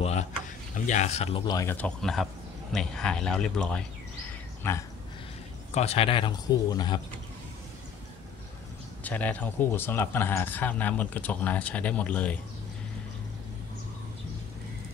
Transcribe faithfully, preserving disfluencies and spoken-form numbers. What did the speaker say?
น้ำยาขัดลบรอยกระจกนะครับนี่หายแล้วเรียบร้อย นะ ก็ใช้ได้ทั้งคู่นะครับ ใช้ได้ทั้งคู่สำหรับปัญหาคราบน้ำบนกระจกนะใช้ได้หมดเลย